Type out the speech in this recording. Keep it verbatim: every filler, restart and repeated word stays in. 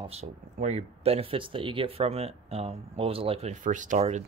So what are your benefits that you get from it? Um, what was it like when you first started?